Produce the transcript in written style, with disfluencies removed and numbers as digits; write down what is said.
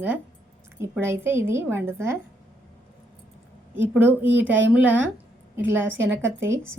ఇప్పుడైతే ఇది వండుతా. ఇప్పుడు ఈ టైంలో ఇట్లా శనకత్తి.